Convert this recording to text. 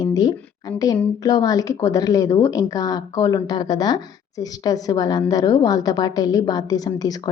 అంటే ఇంట్లో వాళ్ళకి కుదరలేదు. ఇంకా అక్క వాళ్ళు ఉంటారు కదా, సిస్టర్స్ వాళ్ళందరూ, వాళ్ళతో పాటు వెళ్ళి బాప్తీసం తీసుకోవడం.